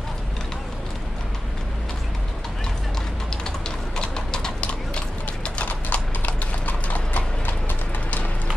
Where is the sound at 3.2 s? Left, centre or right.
Centre.